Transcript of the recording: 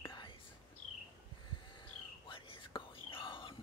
Guys, what is going on?